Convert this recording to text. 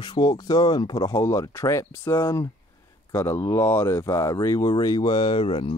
Walk through and put a whole lot of traps in. Got a lot of riwa riwa and